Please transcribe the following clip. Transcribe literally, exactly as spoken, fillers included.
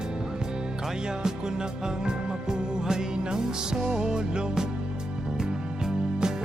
Kaya ko na ang mabuhay ng solo.